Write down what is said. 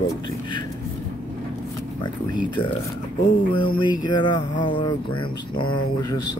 Voltage. Makuhita. Oh, and we got a holo Grimmsnarl, which is